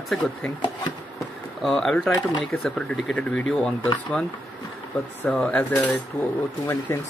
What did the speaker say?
That's a good thing. I will try to make a separate dedicated video on this one, but as there are too many things.